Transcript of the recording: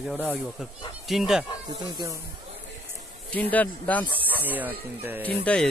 एउटा अघि भर्खर तिनटा डान्स। ए तिनटा।